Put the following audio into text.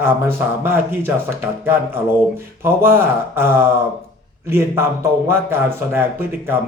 มันสามารถที่จะสกัดกั้นอารมณ์ เพราะว่า เรียนตามตรงว่าการแสดงพฤติกรรม